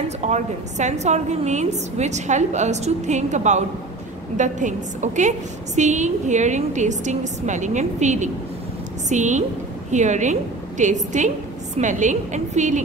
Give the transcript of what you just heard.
Organ. Sense organ means which help us to think about the things. Okay, seeing, hearing, tasting, smelling and feeling. Seeing, hearing, tasting, smelling and feeling.